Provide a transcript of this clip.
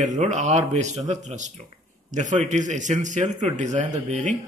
Load or based on the thrust load. Therefore, it is essential to design the bearing.